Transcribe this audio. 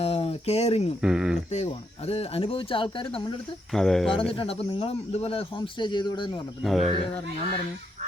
കെയറിങ്ങും പ്രത്യേകമാണ്. അത് അനുഭവിച്ച ആൾക്കാർ നമ്മുടെ അടുത്ത് പറഞ്ഞിട്ടുണ്ട്. അപ്പം നിങ്ങളും ഇതുപോലെ ഹോം സ്റ്റേ ചെയ്തുകൂടെ എന്ന് പറഞ്ഞു. ഞാൻ പറഞ്ഞു.